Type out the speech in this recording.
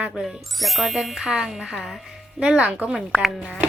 ๆเลย แล้วก็ด้านข้างนะคะ ด้านหลังก็เหมือนกันนะ